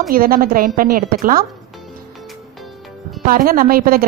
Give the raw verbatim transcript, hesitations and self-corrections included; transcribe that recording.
இதை நம்ம கிரைண்ட் பண்ணி எடுத்துக்கலாம். பாருங்கள், நம்ம இப்போ இதை